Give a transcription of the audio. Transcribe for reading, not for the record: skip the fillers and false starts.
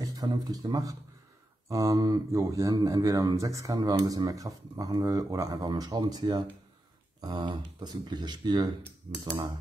Echt vernünftig gemacht. Jo, hier hinten entweder mit dem Sechskant, wenn man ein bisschen mehr Kraft machen will, oder einfach mit dem Schraubenzieher. Das übliche Spiel mit so einer